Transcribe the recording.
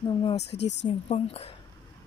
Нам надо сходить с ним в банк.